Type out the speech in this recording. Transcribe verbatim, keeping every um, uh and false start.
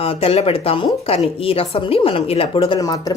తెల్లబెడతాము. కానీ ఈ రసంని మనం ఇలా బుడగలు మాత్రమే.